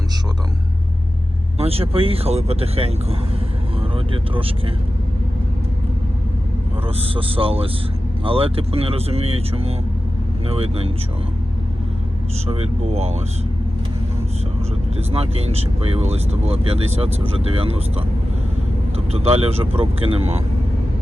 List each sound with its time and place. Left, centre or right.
1.5 s speech: centre
6.8 s speech: centre
12.5 s speech: centre
14.9 s speech: centre